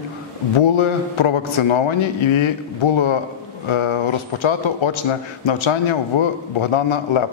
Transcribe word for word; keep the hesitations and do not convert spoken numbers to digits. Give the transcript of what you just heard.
Були провакциновані і було розпочато очне навчання в Богдана Лепкого.